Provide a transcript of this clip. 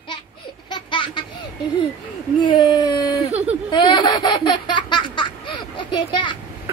Yeah.